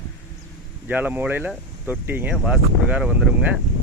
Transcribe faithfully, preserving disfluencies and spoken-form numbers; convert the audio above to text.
ஜல மூலையில் தொட்டிங்க, வாஸ்து பிரகாரம் வந்துடுங்க.